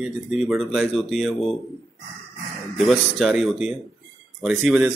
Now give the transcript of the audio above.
जितनी भी बटरफ्लाइज होती हैं वो दिवसचारी होती हैं और इसी वजह से।